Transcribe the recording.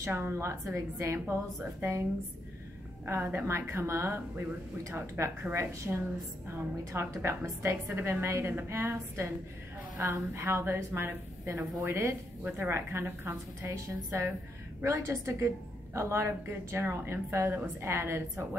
Shown lots of examples of things that might come up. We talked about corrections. We talked about mistakes that have been made in the past and how those might have been avoided with the right kind of consultation. So really just a lot of good general info that was added. So it